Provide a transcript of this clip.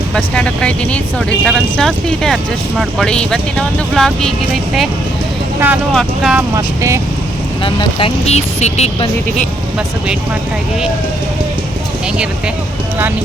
Bus stand ಹತ್ರ ಇದ್ದೀನಿ. So disturbance ಜಾಸ್ತಿ ಇದೆ, ಅಡ್ಜಸ್ಟ್ ಮಾಡ್ಕೊಳ್ಳಿ. ಇವತ್ತಿನ ಒಂದು ವ್ಲಾಗ್ ಹೀಗಿರುತ್ತೆ. ನಾನು, ಅಕ್ಕ ಮತ್ತು ನನ್ನ ತಂಗಿ ಸಿಟಿಗೆ ಬಂದಿದ್ದೀವಿ. ಬಸ್ ವೇಟ್ ಮಾಡ್ತಾ ಇದ್ದೀವಿ. ಹೆಂಗಿರುತ್ತೆ ನಾನು.